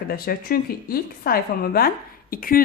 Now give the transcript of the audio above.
Arkadaşlar. Çünkü ilk sayfamı ben 200